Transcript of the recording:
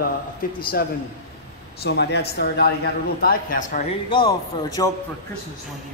A 57. So my dad started out, he got a little die-cast car. Here you go, for a joke for Christmas one year.